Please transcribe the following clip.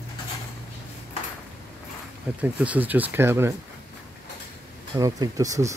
I think this is just cabinet. I don't think this is